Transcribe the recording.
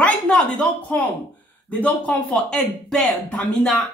Right now, they don't come. They don't come for Abel Damina.